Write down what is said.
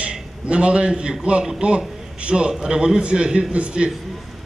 Немаленький вклад у то, що Революція Гідності.